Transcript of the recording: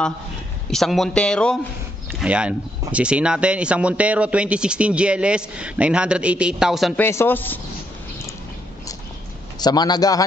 Isang Montero. Ayan. Isisi natin. Isang Montero 2016 GLS, 988,000 pesos. Sa mga naghahanap